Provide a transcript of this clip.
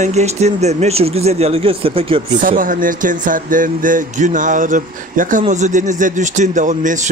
Geçtiğimde meşhur Güzelyalı Göztepe Köprüsü. Sabahın erken saatlerinde gün ağarıp yakamozu denize düştüğünde o meşhur